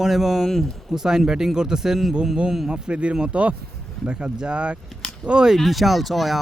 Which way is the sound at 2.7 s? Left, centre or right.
Centre.